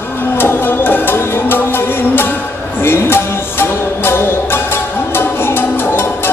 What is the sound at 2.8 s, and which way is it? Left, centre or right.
Music, left.